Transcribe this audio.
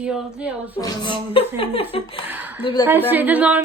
İyi oldu ya o sorun olmadı senin için. Dur bir dakika. Her şeyde normal.